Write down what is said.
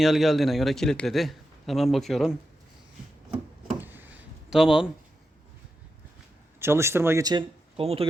Sinyal geldiğine göre kilitledi. Hemen bakıyorum. Tamam. Çalıştırmak için komutu